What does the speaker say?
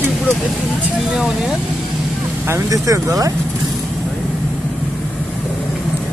बुढो कति छिल्ने आउने यार। हामी त्यस्तै हुन्छ होला।